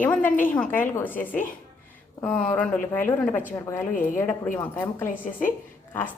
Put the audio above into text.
ఏముందండి, వంకాయలు కోసేసి 2 ఉల్లిపాయలు 2 పచ్చిమిరపకాయలు వేగేటప్పుడు ఈ వంకాయ ముక్కలు వేసేసి కాస్త.